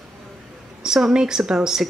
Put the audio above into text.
So it makes about 6